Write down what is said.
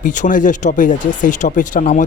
পিছনে যে স্টপেজ আছে সেই স্টপেজটার নাম।